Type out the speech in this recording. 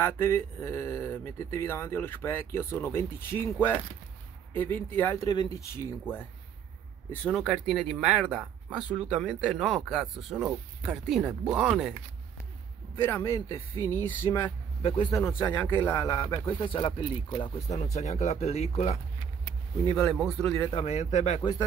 Mettetevi davanti allo specchio, sono 25 e 20 altre 25. E sono cartine di merda? Ma assolutamente no, cazzo, sono cartine buone, veramente finissime. Beh, questa non c'ha neanche beh, questa c'ha la pellicola, questa non c'ha neanche la pellicola, quindi ve le mostro direttamente. Beh, questa